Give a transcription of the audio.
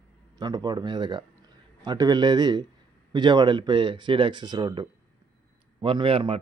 దొండపాడు మీదుగా. అటు వెళ్ళేది విజయవాడ వెళ్ళిపోయే seed access road, one way అనమాట.